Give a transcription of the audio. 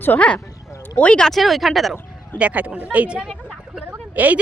হ্যাঁ, ওই গাছের ওইখানটা দাঁড়াও দেখাই তোমাদের। এই যে।